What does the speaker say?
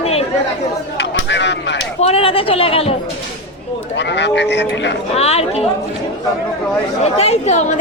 নেই, পরের রাতে চলে গেল। আর কি, এটাই তো আমাদের।